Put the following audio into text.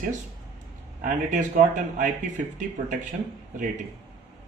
And it has got an IP50 protection rating.